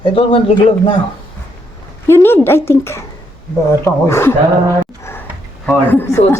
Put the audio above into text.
I don't want the glove now. You need, I think. But attends, wait. Hold. So.